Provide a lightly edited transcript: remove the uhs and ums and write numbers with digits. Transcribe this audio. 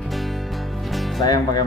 Saya yang pakai.